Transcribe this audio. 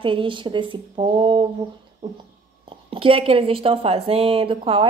Característica desse povo, o que é que eles estão fazendo, qual